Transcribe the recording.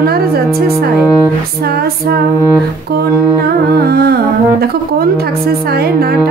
যাচ্ছে সায়, সা সা কন্যা। দেখো কোন থাকছে সায়, নাটা।